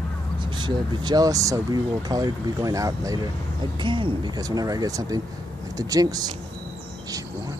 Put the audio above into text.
So she'll be jealous, so we will probably be going out later again, because whenever I get something like the Jinx, she wants.